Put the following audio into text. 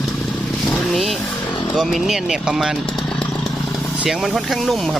รุ่นนี้ตัวมินเนี่ยนเนี่ยประมาณ เสียงมันค่อนข้างนุ่มครับ